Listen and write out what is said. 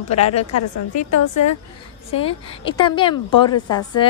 Comprar calzoncitos, ¿sí? Y también bolsas.